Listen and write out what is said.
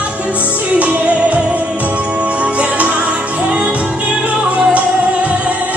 I can see it, then I can do it.